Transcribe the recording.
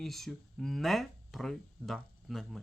Непридатними.